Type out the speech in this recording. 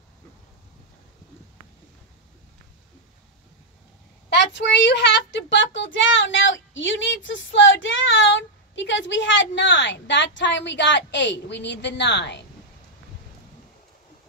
That's where you have to buckle down. Now, you need to slow down because we had 9. That time we got 8. We need the 9.